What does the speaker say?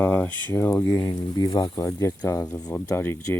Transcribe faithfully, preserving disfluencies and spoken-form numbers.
Się ogień biwaku, a dziecka w oddali gdzieś.